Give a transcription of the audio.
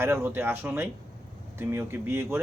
Viral হতে আসো নাই, তুমি ওকে বিয়ে করে।